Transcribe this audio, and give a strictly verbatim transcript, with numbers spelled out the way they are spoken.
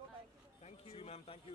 Thank you. Ma'am, thank you.